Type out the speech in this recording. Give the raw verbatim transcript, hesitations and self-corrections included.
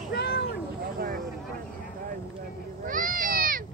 Drone!